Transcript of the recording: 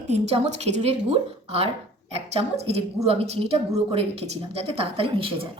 3 চামচ খেজুরের গুড় আর 1 চামচ এই যে গুঁড়ো, আমি চিনিটা গুঁড়ো করে রেখেছিলাম যাতে তাড়াতাড়ি মিশে যায়।